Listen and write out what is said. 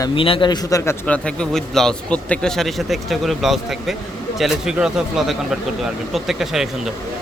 মিনাকারি সুতার কাজ করা থাকবে উইথ ব্লাউজ। প্রত্যেকটা শাড়ির সাথে এক্সট্রা করে ব্লাউজ থাকবে, চাইলে থ্রি কোয়ার্টার অথবা ফ্লতে কনভার্ট করতে পারবেন। প্রত্যেকটা শাড়ি সুন্দর।